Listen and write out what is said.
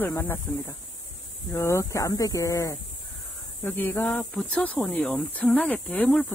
만났습니다. 이렇게 암벽에 여기가 부처손이 엄청나게 대물.